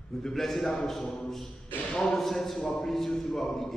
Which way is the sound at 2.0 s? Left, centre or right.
Centre.